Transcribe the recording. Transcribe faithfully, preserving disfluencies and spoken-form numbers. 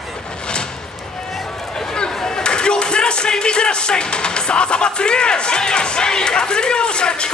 寄ってらっしゃい、見てらっしゃい。さあさ祭り祭り拍子が聞こ